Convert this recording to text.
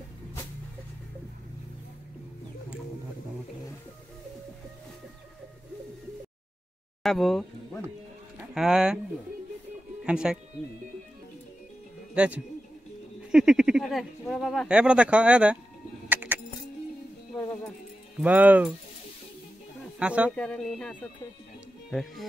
बाबू हाँ हैंडशेक देख। अरे बड़ा बाबा ए बड़ा देखो ए दे बड़ा बाबा बाऊ हंसो। करे नहीं हंसत।